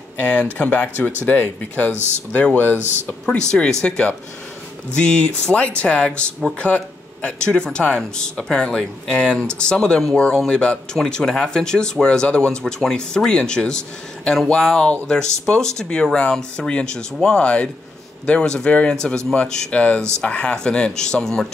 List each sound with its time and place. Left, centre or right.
0.2 s speech: centre
3.3 s speech: centre